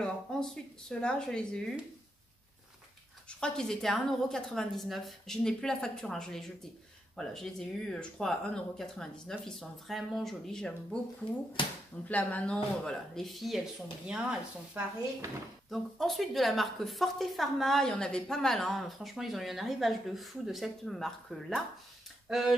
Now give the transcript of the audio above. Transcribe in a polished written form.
Alors ensuite, ceux-là, je les ai eus. Je crois qu'ils étaient à 1,99 €. Je n'ai plus la facture, hein, je l'ai jeté. Voilà, je les ai eus, je crois, à 1,99 €. Ils sont vraiment jolis, j'aime beaucoup. Donc là, maintenant, voilà, les filles, elles sont bien, elles sont parées. Donc ensuite, de la marque Forte Pharma, il y en avait pas mal. Hein. Franchement, ils ont eu un arrivage de fou de cette marque-là.